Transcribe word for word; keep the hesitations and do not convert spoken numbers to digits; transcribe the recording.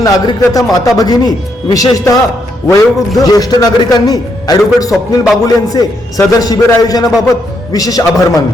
नागरिक तथा माता भगिनी, विशेषतः वयोवृद्ध ज्येष्ठ नागरिकांनी ॲडव्होकेट स्वप्नील बागुल यांचे सदर शिबिर आयोजनाबाबत विशेष आभार मानले.